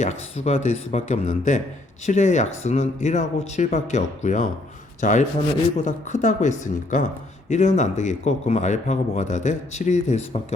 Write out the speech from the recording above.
약수가 될 수밖에 없는데 7의 약수는 1하고 7밖에 없고요. 자, 알파는 1보다 크다고 했으니까 1은 안 되겠고, 그러면 알파가 뭐가 돼야 돼? 7이 될 수밖에.